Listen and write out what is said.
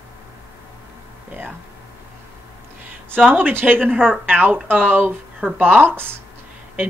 Yeah. So I'm going to be taking her out of her box and